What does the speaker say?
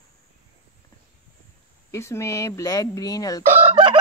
इसमें black green हल्का।